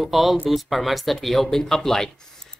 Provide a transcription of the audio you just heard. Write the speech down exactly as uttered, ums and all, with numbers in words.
All those permits that we have been applied.